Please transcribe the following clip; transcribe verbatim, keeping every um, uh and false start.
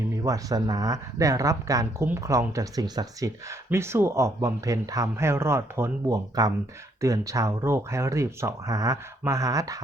มีวาสนาได้รับการคุ้มครองจากสิ่งศักดิ์สิทธิ์ มิสู้ออกบำเพ็ญธรรมให้รอดพ้นบ่วงกรรม เตือนชาวโลกให้รีบเสาะหามหา